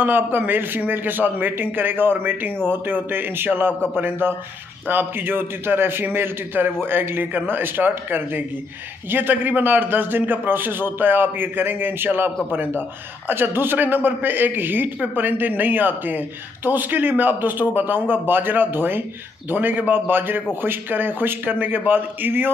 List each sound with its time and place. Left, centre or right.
0.0 s a man's voice: right
13.3 s a man's voice: right